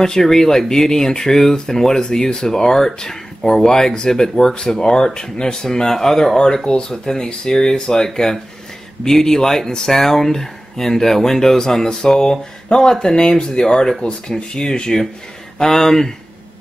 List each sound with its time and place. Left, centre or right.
0.0 s speech: centre
12.7 s speech: left
13.0 s speech: left